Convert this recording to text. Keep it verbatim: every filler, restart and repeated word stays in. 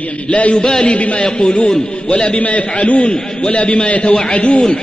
لا يبالي بما يقولون ولا بما يفعلون ولا بما يتوعدون.